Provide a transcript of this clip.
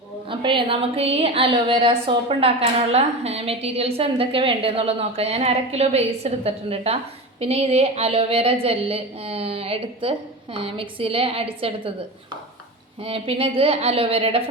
അപ്പോഴേ നമുക്ക് ഈ aloe vera soap ഉണ്ടാക്കാനുള്ള മെറ്റീരിയൽസ് എന്തൊക്കെ വേണ്ടതെന്നുള്ളത് നോക്കാം. ഞാൻ 1/2 കിലോ ബേസ് എടുത്തിട്ടുണ്ട് കേട്ടോ. പിന്നെ ഇത് aloe vera gel എടുത്ത് മിക്സിയിൽ അടിച്ചെടുത്തത്. പിന്നെ ഇത് അലോവേരയുടെ.